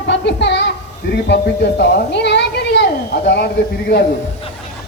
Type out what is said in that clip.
పంపిస్తారా? తిరిగి పంపించేస్తావా? నేను అలాంటి కాదు. అది అలాంటిదే, తిరిగి రాదు.